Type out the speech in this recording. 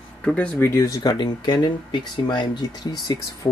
Today's video is regarding Canon Pixma MG364